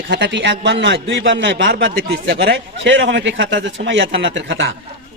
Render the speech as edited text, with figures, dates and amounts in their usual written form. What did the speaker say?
খাতাটি একবার নয়, দুইবার নয়, বারবার দেখতে ইচ্ছা করে, সেই রকম একটি খাতা যে সুমাইয়া জান্নাতের খাতা।